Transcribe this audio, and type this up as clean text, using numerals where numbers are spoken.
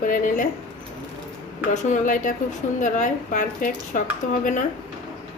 করে নিলে রসমালাইটা খুব সুন্দর হয়, পারফেক্ট, শক্ত হবে না।